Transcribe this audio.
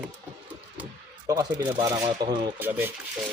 Ito kasi binabaran ko na ito kagabi. So,